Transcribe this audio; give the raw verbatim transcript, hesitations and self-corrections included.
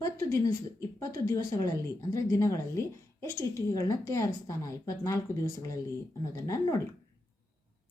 ಇಪ್ಪತ್ತು ದಿನಸ ಇಪ್ಪತ್ತು ದಿವಸಗಳಲ್ಲಿ, ಅಂದರೆ ದಿನಗಳಲ್ಲಿ ಎಷ್ಟು ಇಟ್ಟಿಗೆಗಳನ್ನ ತಯಾರಿಸ್ತಾನ ಇಪ್ಪತ್ನಾಲ್ಕು ದಿವಸಗಳಲ್ಲಿ ಅನ್ನೋದನ್ನು ನೋಡಿ.